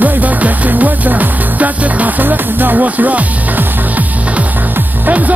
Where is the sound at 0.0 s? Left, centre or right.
Right.